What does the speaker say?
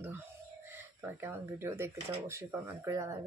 তোমরা কেমন ভিডিও দেখতে চাও অবশ্যই কমেন্ট করে জানাবে।